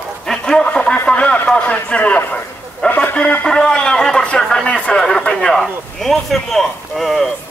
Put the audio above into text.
И тех, кто представляет наши интересы. Это территориальная выборчая комиссия Ирпеня. Мусимо.